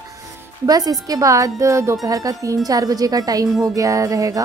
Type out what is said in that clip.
बस इसके बाद दोपहर का 3-4 बजे का टाइम हो गया रहेगा।